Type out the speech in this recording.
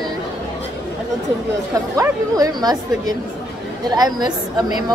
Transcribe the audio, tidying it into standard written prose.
I thought Thembi was coming. Why are people wearing masks again? Did I miss a memo?